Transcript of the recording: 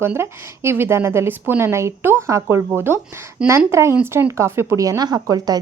ಅಂದರೆ ಈ ವಿಧಾನದಲ್ಲಿ ಸ್ಪೂನನ್ನು ಇಟ್ಟು ಹಾಕ್ಕೊಳ್ಬೋದು. ನಂತರ ಇನ್ಸ್ಟೆಂಟ್ ಕಾಫಿ ಪುಡಿಯನ್ನು ಹಾಕ್ಕೊಳ್ತಾ.